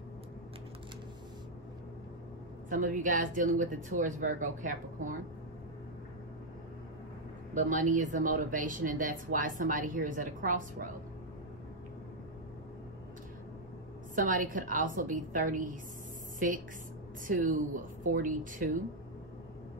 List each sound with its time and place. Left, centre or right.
2.7 s speech: right
7.5 s speech: right
14.1 s speech: right